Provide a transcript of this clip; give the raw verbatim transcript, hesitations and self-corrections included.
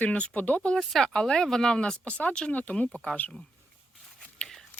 Сильно сподобалася, але вона в нас посаджена, тому покажемо.